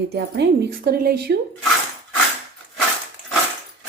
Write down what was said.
રીતે આપણે મિક્સ કરી લઈશું.